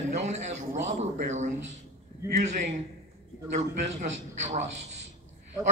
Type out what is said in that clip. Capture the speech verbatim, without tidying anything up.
Known as robber barons, using their business trusts.